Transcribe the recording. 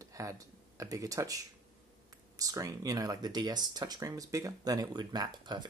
had a bigger touch screen, you know, like the DS touchscreen was bigger, then it would map perfectly.